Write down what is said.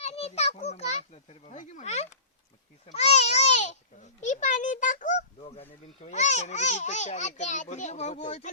पाणी टाकू का? असलं तरी बाबा मग ती ही पाणी टाकू. दोघांनी बिन किंवा एकट्याने बी तिथं 4 एकर बी भरपूर होतंय.